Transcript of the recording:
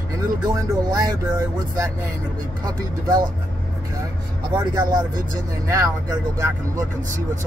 And it'll go into a library with that name. It'll be Puppy Development, okay? I've already got a lot of vids in there now. I've got to go back and look and see what's